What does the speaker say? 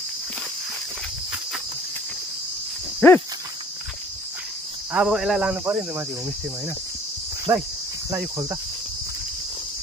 अब यसलाई लानु पऱ्यो नि त माथि होमस्टेमा होइन। भाइ ल यो खोल त।